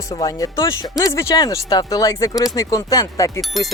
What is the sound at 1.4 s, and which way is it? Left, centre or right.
Speech, left.